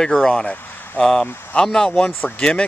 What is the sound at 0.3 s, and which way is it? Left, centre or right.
Speech, centre.